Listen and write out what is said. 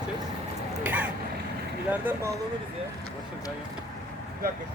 İleriden bağlanırız ya. Bir dakika.